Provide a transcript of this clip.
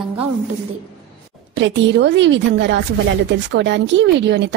ఉంటుంది. ప్రతిరోజు ఈ విధంగా రాశి ఫలాలు తెలుసుకోవడానికి వీడియోని.